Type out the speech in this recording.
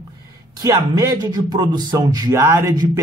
Que a média de produção diária de